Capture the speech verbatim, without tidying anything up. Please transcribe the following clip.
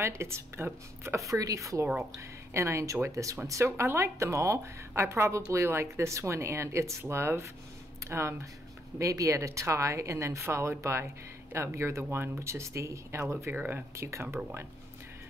It's a, a fruity floral, and I enjoyed this one. So I like them all. I probably like this one and It's Love, um, maybe at a tie, and then followed by um, You're the One, which is the aloe vera cucumber one.